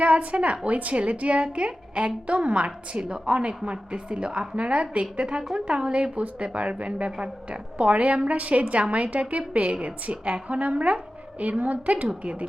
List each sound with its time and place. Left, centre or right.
0.0 s a woman's voice: right